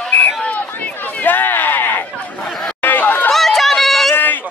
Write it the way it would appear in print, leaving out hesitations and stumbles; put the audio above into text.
Yeah! Go on, Danny!